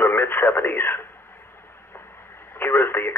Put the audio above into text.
The mid-70s. Here is the